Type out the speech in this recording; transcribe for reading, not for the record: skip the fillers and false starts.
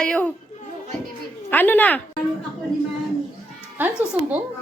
Tayo. Ano na? Ako ni Mami. Ano susumbong?